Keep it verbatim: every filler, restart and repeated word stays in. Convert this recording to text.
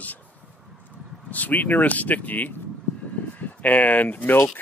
Sweetener is sticky and milk.